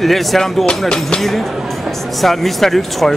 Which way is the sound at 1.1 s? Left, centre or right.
Centre.